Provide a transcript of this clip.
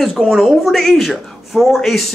Is going over to Asia for a